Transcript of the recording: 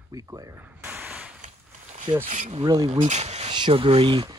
Weak layer. Just really weak, sugary.